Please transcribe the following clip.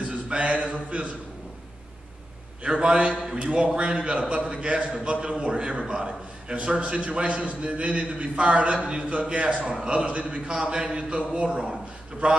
Is as bad as a physical one. Everybody, when you walk around, you got a bucket of gas and a bucket of water, everybody. In certain situations, they need to be fired up, you need to throw gas on it. Others need to be calmed down, you need to throw water on it. The problem